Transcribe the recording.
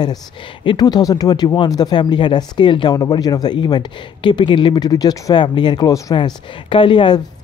In 2021, the family had a scaled-down version of the event, keeping it limited to just family and close friends. Kylie has